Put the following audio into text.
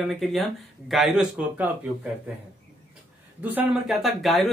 करने के लिए हम गायरोस्कोप का उपयोग करते हैं। दूसरा नंबर क्या था? गायरो।